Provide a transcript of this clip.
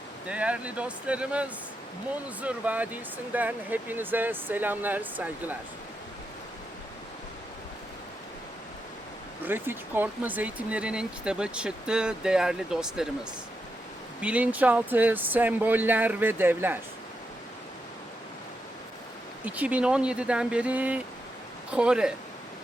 Değerli dostlarımız, Munzur Vadisi'nden hepinize selamlar, saygılar. Refik Korkmaz eğitimlerinin kitabı çıktı değerli dostlarımız. Bilinçaltı, Semboller ve Devler. 2017'den beri Kore,